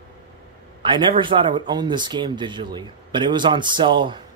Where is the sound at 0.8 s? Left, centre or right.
Centre.